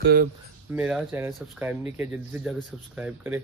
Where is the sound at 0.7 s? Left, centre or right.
Centre.